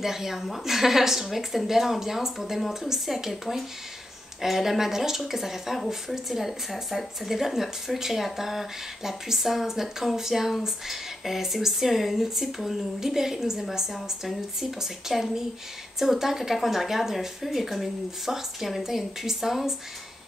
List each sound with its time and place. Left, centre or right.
0.0 s speech: centre